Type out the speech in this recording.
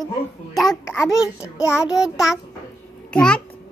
Duck, abi, duck, cat.